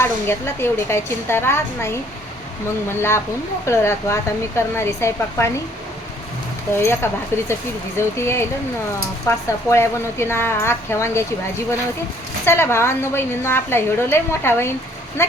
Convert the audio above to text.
काढून घेतला, तेवढे काही चिंता राहत नाही. मग म्हणलं आपण मोकळं राहतो. आता मी करणारे स्वयंपाक पाणी. तर एका भाकरीचं पीठ भिजवते यायला न 5-6 पोळ्या बनवते ना, अख्ख्या वांग्याची भाजी बनवते. चला भावांनो बहिणींनो, आपला हेडो लय मोठा होईन.